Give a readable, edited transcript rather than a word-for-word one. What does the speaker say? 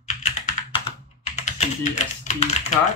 CD SD card.